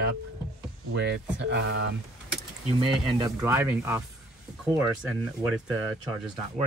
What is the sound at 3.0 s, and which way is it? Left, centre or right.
Speech, centre.